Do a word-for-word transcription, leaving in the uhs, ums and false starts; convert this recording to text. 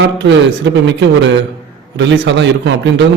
வரலாற்று சிறப்புமிக்க ஒரு ரிலீஸாக தான் இருக்கும் அப்படின்றது.